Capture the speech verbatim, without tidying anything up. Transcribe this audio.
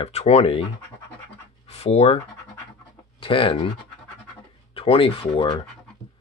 twenty, four, ten, twenty-four,